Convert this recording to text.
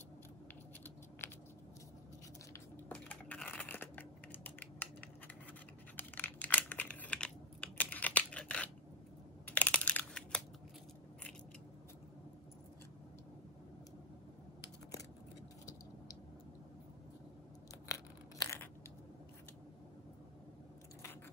(no speech)